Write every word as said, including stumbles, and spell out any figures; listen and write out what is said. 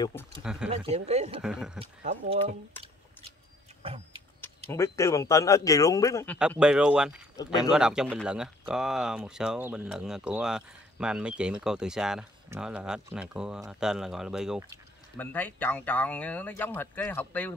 Mấy triệu ký. Không mua. Không biết kêu bằng tên ớt gì luôn không biết nữa. Ớt Peru anh. Ớt Em có đọc trong bình luận á, có một số bình luận của mấy anh mấy chị mấy cô từ xa đó, nói là ớt này của tên là gọi là Peru. Mình thấy tròn tròn nó giống hệt cái hột tiêu.